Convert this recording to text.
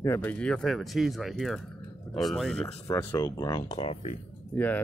Yeah, but your favorite cheese right here. Oh, this is espresso ground coffee. Yeah.